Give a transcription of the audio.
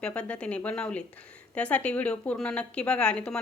पद्धतीने बनवलेत. त्यासाठी व्हिडिओ पूर्ण नक्की बघा आणि तुम्हाला.